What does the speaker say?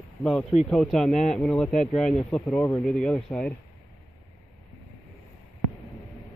About 3 coats on that. I'm going to let that dry and then flip it over and do the other side.